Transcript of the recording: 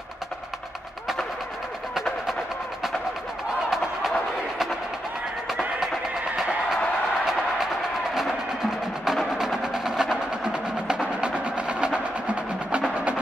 (no speech)